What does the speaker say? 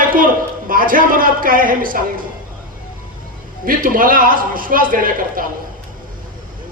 ऐकून माझ्या मनात काय आहे हे मी सांगितलं. मी तुम्हाला आज विश्वास देण्याकरता आलो.